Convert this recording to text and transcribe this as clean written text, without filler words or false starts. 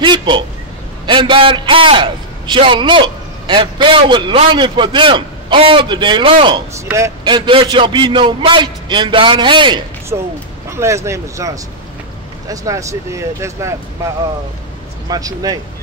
People, and thine eyes shall look and fail with longing for them all the day long. See that? And there shall be no might in thine hand. So my last name is Johnson. That's not sit there. That's not my true name.